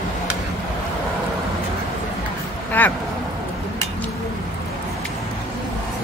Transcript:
แซ่บ